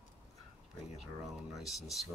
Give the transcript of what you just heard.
Bring it around nice and slow.